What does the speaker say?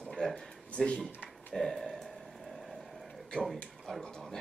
ので、ぜひ、興味ある方はね。